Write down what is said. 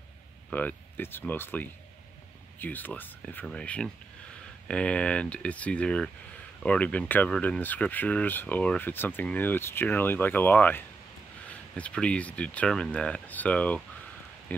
But it's mostly useless information, and it's either already been covered in the scriptures, or if it's something new, it's generally like a lie. It's pretty easy to determine that. So,